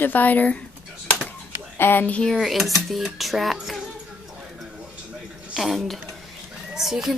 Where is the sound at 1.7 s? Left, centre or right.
Left.